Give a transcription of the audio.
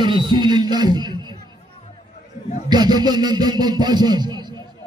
Rasulullahi, ga damban nan, damban fashion.